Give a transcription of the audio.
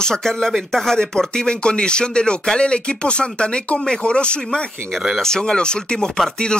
Sacar la ventaja deportiva en condición de local, el equipo santaneco mejoró su imagen en relación a los últimos partidos.